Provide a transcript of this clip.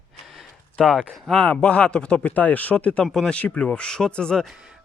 Так, багато хто питає, що ти там поначіплював, що це за.